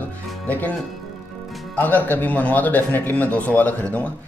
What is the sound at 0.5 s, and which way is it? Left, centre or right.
Speech, left.